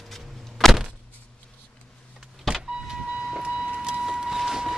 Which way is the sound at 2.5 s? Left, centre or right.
Centre.